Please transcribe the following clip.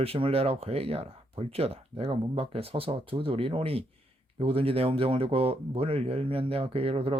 결심을 내라. 회개하라. 볼지어다 내가 문 밖에 서서 두드리노니 누구든지 내 음성을 듣고 문을 열면 내가 그에게로 들어가.